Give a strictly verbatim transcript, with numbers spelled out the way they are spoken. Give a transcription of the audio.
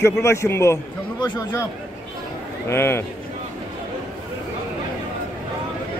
Köprübaşı mı bu? Köprübaşı hocam. He.